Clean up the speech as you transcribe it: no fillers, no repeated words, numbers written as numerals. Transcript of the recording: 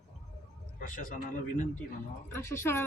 प्रशासनाला विनंती म्हणा. प्रशासनाला.